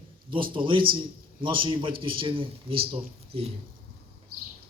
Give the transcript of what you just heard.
До столиці нашої батьківщини, місто Київ.